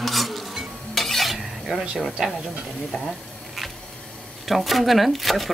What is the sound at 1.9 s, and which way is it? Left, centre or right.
Speech, centre.